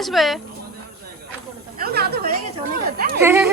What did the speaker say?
আসবে।